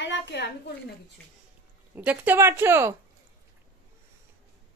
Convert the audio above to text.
আমি করি না কিছু। দেখতে পাচ্ছ?